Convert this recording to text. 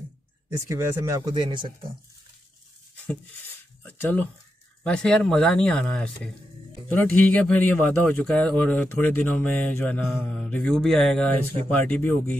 इसकी वजह से मैं आपको दे नहीं सकता। चलो वैसे यार मज़ा नहीं आना ऐसे। चलो ठीक है, फिर ये वादा हो चुका है और थोड़े दिनों में जो है ना रिव्यू भी आएगा, इसकी पार्टी भी होगी।